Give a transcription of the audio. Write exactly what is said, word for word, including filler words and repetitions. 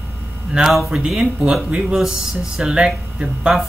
Now for the input, we will select the buffer.